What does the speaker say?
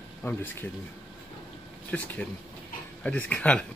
I'm just kidding. Just kidding. I just got a